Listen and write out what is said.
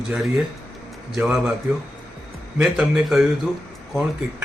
પૂજારીએ જવાબ આપ્યો, મેં તમને કહ્યું હતું કોણ કેટલું.